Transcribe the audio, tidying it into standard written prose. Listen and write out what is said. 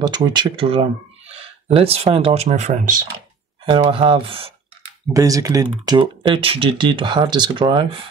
But we check the RAM. Let's find out, my friends. Here I have basically the HDD, the hard disk drive.